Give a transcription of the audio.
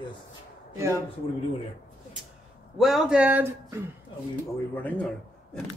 Yes. Yeah. So what are we doing here? Well, Dad. Are we running or?